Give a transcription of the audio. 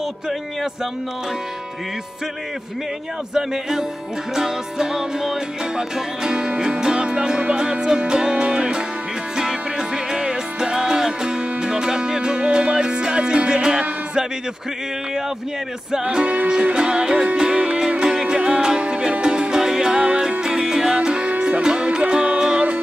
Будто не со мной, ты, исцелив меня взамен, украла сон мой и покой, и вновь нам рваться в бой, идти презрея страх. Но как не думать о тебе, завидев крылья в небесах, считая дни, как теперь пусть моя валькирия, с тобой.